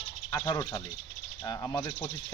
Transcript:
18 সালে। আমাদের 25।